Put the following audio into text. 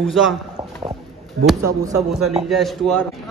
भूसा भूसा भूसा भूसा Ninja S2R।